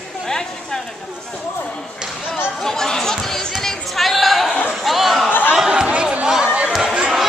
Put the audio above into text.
I actually Tyler. Yo, who was talking to you? Is your name Tyler? Oh.